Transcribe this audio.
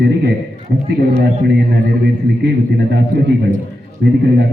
ಭಕ್ತಿ ಗೌರವ ಅರ್ಪಣೆಯನ್ನ ನೆರವೇರಿಸಲಿಕ್ಕೆ ಇವತ್ತಿನ ದಾಸೋಹಿಗಳು ವೇದಿಕೆಗೆ.